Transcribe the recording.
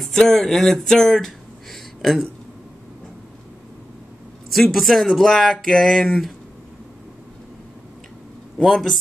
Third, and 3% in the black and 1%.